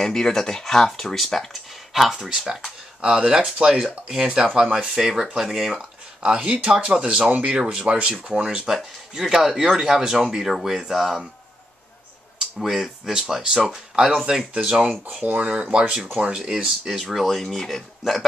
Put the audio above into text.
Beater that they have to respect. Have to respect. The next play is hands down probably my favorite play in the game. He talks about the zone beater, which is wide receiver corners, but you already have a zone beater with this play. So I don't think the zone corner, wide receiver corners is really needed.